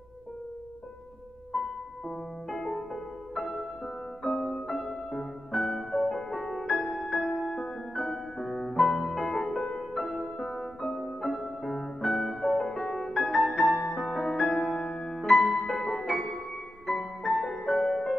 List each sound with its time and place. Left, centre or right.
2.0 s music: centre
14.8 s music: centre
15.1 s music: centre